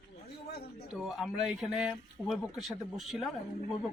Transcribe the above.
তো আমরা এখানে উভয় পক্ষের সাথে বসছিলাম এবং উভয় পক্ষ।